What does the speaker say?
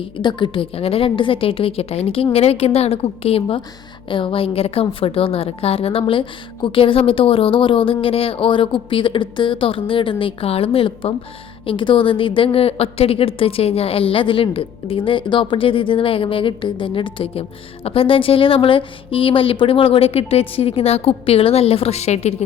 ഇതൊക്കെ ഇട്ട് വെക്കാം. അങ്ങനെ രണ്ട് സെറ്റായിട്ട് വെക്കട്ടെ. എനിക്ക് ഇങ്ങനെ വെക്കുന്നതാണ് കുക്ക് ചെയ്യുമ്പോൾ ഭയങ്കര കംഫർട്ട് തോന്നാറ്. കാരണം നമ്മൾ കുക്ക് ചെയ്യുന്ന സമയത്ത് ഓരോന്ന് ഓരോന്ന് ഇങ്ങനെ ഓരോ കുപ്പി എടുത്ത് തുറന്ന് ഇടുന്നേക്കാളും എളുപ്പം എനിക്ക് തോന്നുന്നത് ഇതങ്ങ് ഒറ്റയടിക്ക് എടുത്ത് വെച്ച് കഴിഞ്ഞാൽ എല്ലാം ഇതിലുണ്ട്. ഇതിൽ നിന്ന് ഇത് ഓപ്പൺ ചെയ്ത് ഇതിൽ നിന്ന് വേഗം വേഗം ഇട്ട് ഇതന്നെ എടുത്ത് വയ്ക്കാം. അപ്പോൾ എന്താണെന്ന് വെച്ചാൽ നമ്മൾ ഈ മല്ലിപ്പൊടി മുളക് പൊടിയൊക്കെ ഇട്ട് വെച്ചിരിക്കുന്ന ആ കുപ്പികൾ നല്ല ഫ്രഷ് ആയിട്ടിരിക്കും.